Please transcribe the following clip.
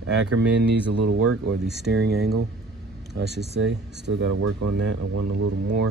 Ackerman needs a little work, or the steering angle, I should say. Still got to work on that. I want a little more.